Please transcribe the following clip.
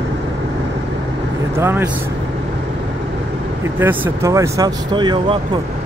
11:10, ovaj sat stoji ovako.